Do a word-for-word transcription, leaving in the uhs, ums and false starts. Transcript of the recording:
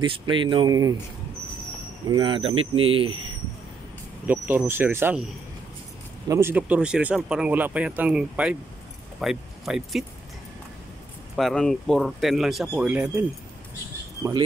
Display ng mga damit ni Doctor Jose Rizal. Alam mo si Doctor Jose Rizal, parang wala pa yatang five, five, five feet. Parang four ten lang siya, four eleven. Mali.